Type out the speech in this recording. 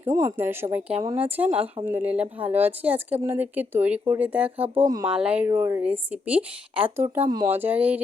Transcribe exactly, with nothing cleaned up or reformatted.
আপনারা সবাই কেমন আছেন? আলহামদুলিল্লাহ ভালো আছি। আজকে আপনাদেরকে তৈরি করে দেখাবো মালাই রোল রেসিপি। এতটা মজার এই।